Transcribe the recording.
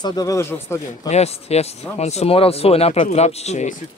Sada Veležov stadion, tako? Jest. Oni su morali svoj napraviti vrapčiće.